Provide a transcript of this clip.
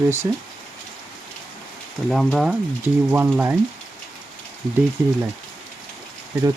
রয়েছে। তাহলে আমরা D1 line, D3 line, এটা।